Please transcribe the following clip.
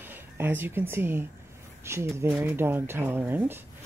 As you can see, she is very dog tolerant.